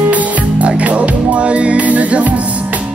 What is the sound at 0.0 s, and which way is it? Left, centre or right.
Music, right.